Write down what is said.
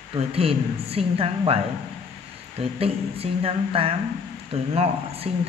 Tuổi Thìn sinh tháng 7, tuổi Tỵ sinh tháng 8, tuổi Ngọ sinh.